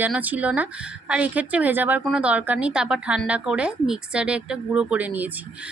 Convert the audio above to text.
ভেজানো ছিল না, আর এক্ষেত্রে ভেজাবার কোনো দরকার নেই। তারপর ঠান্ডা করে মিক্সারে একটা গুঁড়ো করে নিয়েছি।